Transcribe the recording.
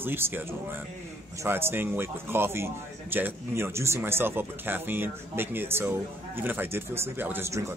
Sleep schedule, man. I tried staying awake with coffee, juicing myself up with caffeine, making it so even if I did feel sleepy, I would just drink like